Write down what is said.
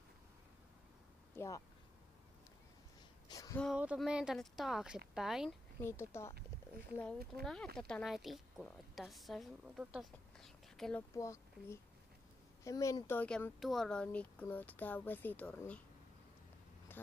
Ja jos mä otan menen tänne taaksepäin, niin jos mä yritän nähdä tätä näitä ikkunoita tässä. Jos kerkee loppu akku, niin en mene nyt oikein, mutta tuolla on ikkunoita, tää on vesitorni.